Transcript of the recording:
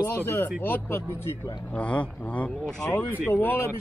Voze otpad bicikle. Aha. A ovi što vole.